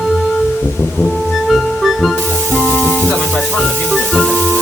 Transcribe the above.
แต่มันปลาช่อนเหรอพี่มันเหมือนปลา